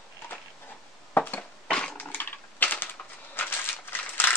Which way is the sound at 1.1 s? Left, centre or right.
Left.